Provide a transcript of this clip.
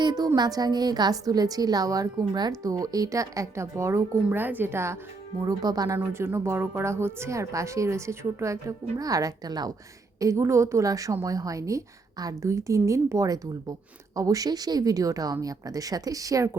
যেহেতু মাচাঙে গাছ তুলেছি লাউ আর কুমড়ার, তো এইটা একটা বড় কুমড়া যেটা মোরব্বা বানানোর জন্য বড় করা হচ্ছে, আর পাশেই রয়েছে ছোট একটা কুমড়া আর একটা লাউ। এগুলো তোলার সময় হয়নি, আর 2-3 দিন পরে তুলব। অবশ্যই সেই ভিডিওটাও আমি আপনাদের সাথে শেয়ার।